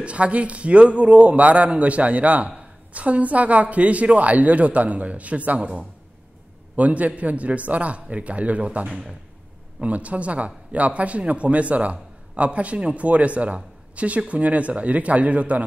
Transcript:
자기 기억으로 말하는 것이 아니라 천사가 계시로 알려줬다는 거예요. 실상으로. 언제 편지를 써라 이렇게 알려줬다는 거예요. 그러면 천사가 야 80년 봄에 써라. 아 80년 9월에 써라. 79년에 써라. 이렇게 알려줬다는.